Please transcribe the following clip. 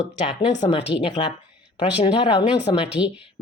ฝึกจากนั่งสมาธินะครับ เพราะฉะนั้นถ้าเรานั่งสมาธิ